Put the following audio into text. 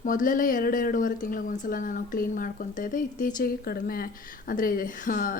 ಮೊದಲೆಲ್ಲ 2-2.5 ತಿಂಗ್ಳಿಗೆ ಒಂದು ಸಲ ನಾನು ಕ್ಲೀನ್ ಮಾಡ್ಕೊತಾ ಇದ್ದೆ. ಇತ್ತೀಚೆಗೆ ಕಡಿಮೆ, ಅಂದರೆ.